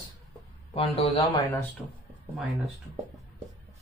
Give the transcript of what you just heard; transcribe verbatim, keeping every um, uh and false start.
One two za minus two minus two.